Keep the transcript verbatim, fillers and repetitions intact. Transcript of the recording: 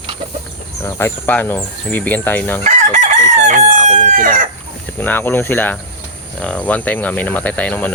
Uh, kahit pa paano, nabibigyan tayo ng itlog. Kaysa yun, nakakulong sila. At kung nakakulong sila, uh, one time nga may namatay tayo ng manok.